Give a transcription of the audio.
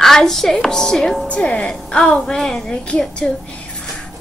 I shape-shifted. Oh man, I killed two.